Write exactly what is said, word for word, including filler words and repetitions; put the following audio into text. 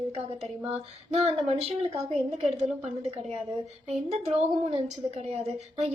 எதுக்காக தெரியுமா? நான் அந்த மனுஷங்களுக்காக எந்த கெடுதலும் பண்ணது கிடையாது. நான் எந்த துரோகமும் நினச்சது கிடையாது. நான்.